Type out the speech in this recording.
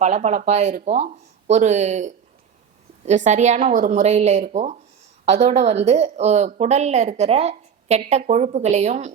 பளபளப்பாக இருக்கும், ஒரு சரியான ஒரு முறையில் இருக்கும். அதோடு வந்து குடலில் இருக்கிற கெட்ட கொழுப்புகளையும்.